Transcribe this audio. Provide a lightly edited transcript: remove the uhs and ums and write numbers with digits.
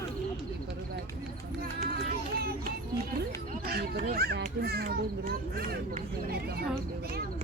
Keeper ബാക്കിൽ നിൽക്കുന്നോട് ഇങ്ങോട്ട്.